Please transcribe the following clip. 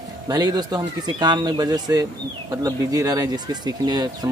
भले ही दोस्तों हम किसी काम में वजह से मतलब बिजी रह रहे हैं जिसके सीखने।